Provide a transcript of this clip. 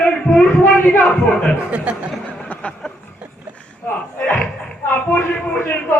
પૂછવાની ક્યાં ખોટે? આ પૂછી પૂછી તો.